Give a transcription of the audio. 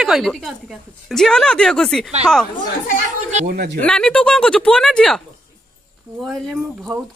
କହିବୁ? ଝିଅ ହେଲେ ଅଧିକା ଖୁସି। ହଁ। ନାନୀ, ତୁ କଣ କହୁଛୁ, ପୁଅ ନା ଝିଅ? ପୁଅ ହେଲେ ମୁଁ ବହୁତ।